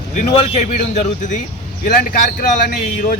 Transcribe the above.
Renewal చేయించడం జరుగుతుంది. ఇలాంటి కార్యక్రమాలన్నీ ఈరోజు.